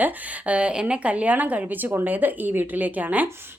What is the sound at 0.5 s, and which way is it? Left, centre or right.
A woman's voice, right.